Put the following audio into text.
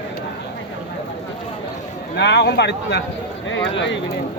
না, এখন বাড়িতে না।